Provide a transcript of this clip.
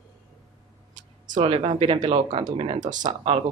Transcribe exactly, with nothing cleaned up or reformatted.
Sulla oli vähän pidempi loukkaantuminen tuossa.